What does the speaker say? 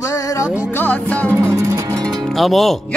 A tu casa. Vamos.